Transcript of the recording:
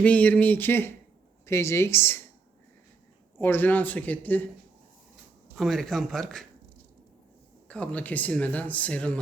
2022 PCX orijinal soketli Amerikan Park, kablo kesilmeden, sıyrılmadan.